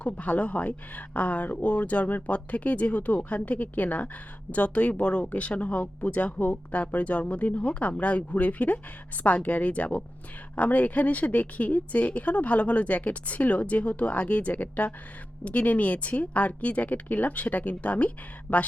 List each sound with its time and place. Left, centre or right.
0.0 s speech: left
18.5 s speech: centre